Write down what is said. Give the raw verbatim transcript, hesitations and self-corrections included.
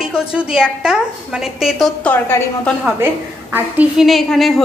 কচু দিয়ে একটা মানে তেতোর তরকারি মতন হবে। আর টিফিনে এখানে।